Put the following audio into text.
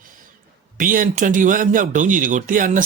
BN21 အမြောက်ဒုံးကျည်တွေကို